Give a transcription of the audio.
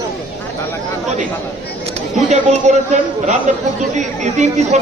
দুইটা গোল করেছেন রামদেবপুর, দুটি তিনটি।